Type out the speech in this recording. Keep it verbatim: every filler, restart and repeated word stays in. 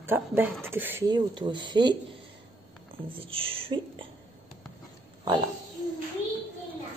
هكا باه تكفي وتوفي. نزيد شوي، voilà.